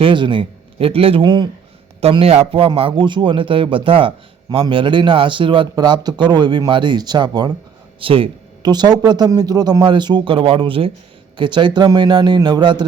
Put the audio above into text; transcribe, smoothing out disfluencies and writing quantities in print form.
જ નહીં, એટલે જ હું તમને આપવા માગું છું અને તમે બધા માં મેલડીના આશીર્વાદ પ્રાપ્ત કરો એવી મારી ઈચ્છા પણ છે. તો સૌપ્રથમ મિત્રો, તમારે શું કરવાનું છે કે ચૈત્ર મહિનાની નવરાત્રિ.